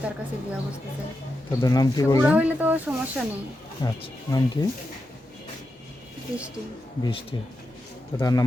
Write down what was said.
তার কাছে বিয়া বসতে চাই। তাদের নাম কি বললেন? বুড়া হইলে তো সমস্যা নেই। আচ্ছা, নাম কি? বৃষ্টি। বৃষ্টি। তো তার নাম।